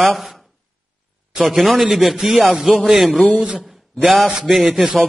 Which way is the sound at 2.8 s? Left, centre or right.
Centre.